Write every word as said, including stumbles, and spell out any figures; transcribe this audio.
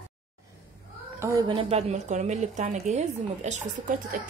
اهو يا بنات بعد ما الكراميل بتاعنا جاهز وما بقاش فيه سكر، تتأكدي.